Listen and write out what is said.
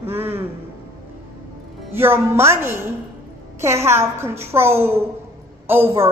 Your money can have control over